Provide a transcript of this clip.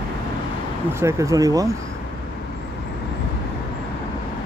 Looks like there's only one.